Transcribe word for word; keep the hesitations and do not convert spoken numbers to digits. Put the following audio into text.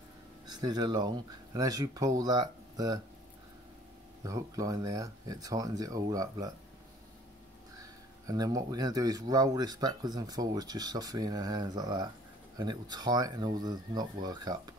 Slid along, and as you pull that the the hook line there, it tightens it all up, look. And then what we're gonna do is roll this backwards and forwards just softly in our hands like that, and it will tighten all the knot work up.